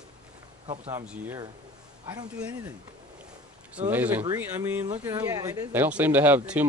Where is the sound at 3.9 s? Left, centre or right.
Centre.